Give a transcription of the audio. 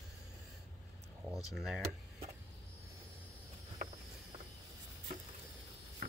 Holes in there.